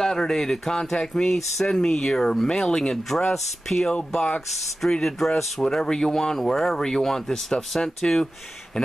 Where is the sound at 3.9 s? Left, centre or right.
Left.